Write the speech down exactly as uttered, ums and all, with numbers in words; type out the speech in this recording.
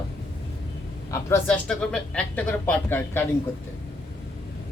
আপনারা চেষ্টা করবেন একটা করে পার্ট কাটিং করতে।